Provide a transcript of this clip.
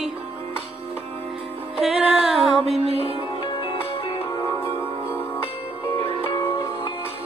And I'll be me.